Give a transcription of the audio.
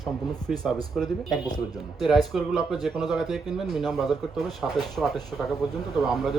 সম্পূর্ণ free service করে দিবে 1 বছরের জন্য। এই রাইস কুকারগুলো আপনি যে কোনো জায়গা থেকে কিনবেন, মিনিমাম বাজার করতে হবে 2700-2800 টাকা পর্যন্ত। তবে আমরা